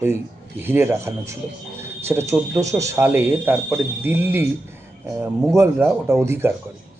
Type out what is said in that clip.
ওই হিরে রাখানো ছিল। সেটা 1400 সালে তারপরে দিল্লি মুঘলরা ওটা অধিকার করে।